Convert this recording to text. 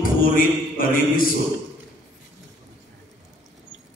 ภูริศ ปริวิสุทธิ์